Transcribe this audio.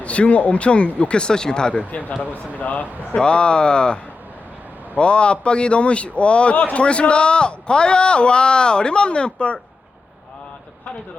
지금 엄청 욕했어 지금 다들. PM 잘하고 있습니다. 아, 압박이 너무 와, 통했습니다. 과연 와, 어림없는 뻘. 아, 저 팔을 들어.